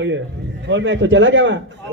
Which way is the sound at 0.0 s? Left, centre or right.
Right.